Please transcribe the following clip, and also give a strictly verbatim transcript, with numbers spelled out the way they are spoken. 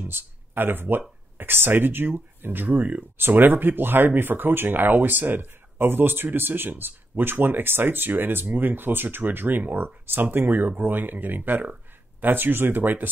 Out of what excited you and drew you. So whenever people hired me for coaching, I always said, of those two decisions, which one excites you and is moving closer to a dream or something where you're growing and getting better? That's usually the right decision.